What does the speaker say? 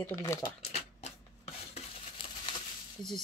Obligatoire.